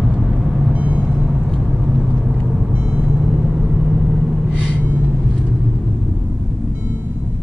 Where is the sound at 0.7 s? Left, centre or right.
Right.